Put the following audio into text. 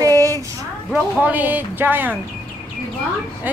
Page, Broccoli Giant. Diba?